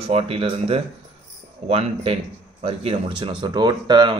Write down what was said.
40லேருந்து 110 வரைக்கும் இதை முடிச்சிடணும். ஸோ டோட்டலாக.